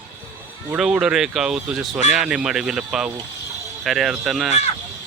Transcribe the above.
उड उड रे काऊ, तुझे सोन्याने मडविल पाऊ. खऱ्या अर्थानं.